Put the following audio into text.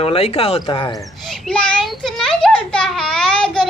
वाला ही का होता है? लाइन से नहीं जलता है।